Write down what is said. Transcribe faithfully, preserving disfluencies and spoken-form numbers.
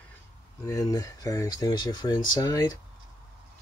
And then the fire extinguisher for inside.